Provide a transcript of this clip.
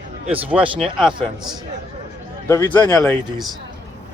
Jest właśnie Athens. Do widzenia, ladies.